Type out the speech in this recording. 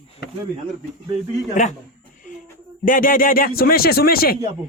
ഞാൻ നിർത്തി. ഡാ ഡാ ഡാ ഡാ, സുമേഷേ സുമേഷേ.